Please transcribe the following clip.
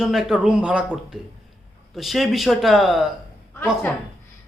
জন্য একটা রুম ভাড়া করতে, তো সেই বিষয়টা কখন?